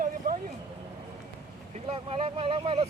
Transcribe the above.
Thik lak ma, lak ma, lak ma, let's